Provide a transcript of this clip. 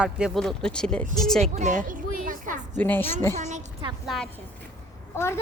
Kalpli, bulutlu, çiçekli, Bu güneşli. Sonra kitaplar çek. Orada.